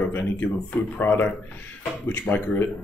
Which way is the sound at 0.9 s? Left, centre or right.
Left.